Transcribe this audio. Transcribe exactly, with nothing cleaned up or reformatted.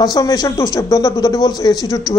Transformation to step down the two thirty volts A C to twelve.